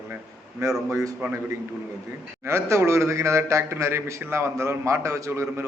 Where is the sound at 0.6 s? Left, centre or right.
Right.